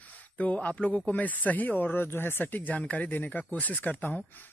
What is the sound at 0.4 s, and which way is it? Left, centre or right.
Speech, left.